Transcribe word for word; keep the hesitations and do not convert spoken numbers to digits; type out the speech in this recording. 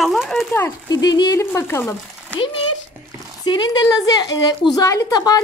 Öter. Bir deneyelim bakalım. Demir, senin de lazer, e, uzaylı tabanca.